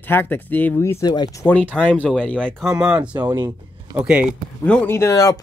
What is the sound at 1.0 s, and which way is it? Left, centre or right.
Speech, left.